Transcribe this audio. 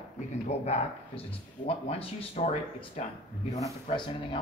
You can go back, because it's once you store it, it's done. You don't have to press anything else.